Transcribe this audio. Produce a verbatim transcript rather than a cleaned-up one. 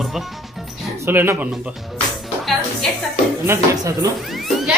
சொல்லு, என்ன பண்ணணும்ப்பா? என்ன கேட் சாத்தணும்?